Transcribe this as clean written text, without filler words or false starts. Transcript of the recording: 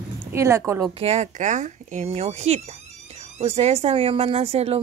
Y la coloqué acá en mi hojita. Ustedes también van a hacer lo